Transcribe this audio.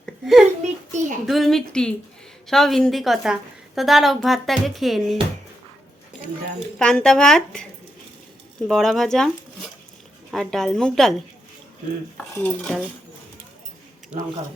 মিট্টি হ্যাঁ। দুল মিট্টি, সব হিন্দি কথা। তো দাঁড়াও, ভাতটাকে খেয়ে নিই। পান্তা ভাত, বড়া ভাজা আর ডাল, মুগ ডাল, মুগ ডাল। লঙ্কা।